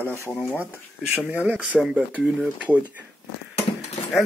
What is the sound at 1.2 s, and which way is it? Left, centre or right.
Speech, right.